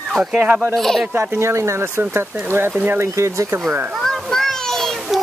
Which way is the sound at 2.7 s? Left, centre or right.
Right.